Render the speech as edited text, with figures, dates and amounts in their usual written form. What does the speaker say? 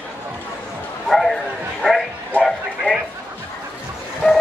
Riders ready, watch the gate.